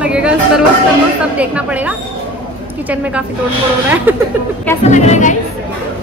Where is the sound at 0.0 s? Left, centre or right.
Centre.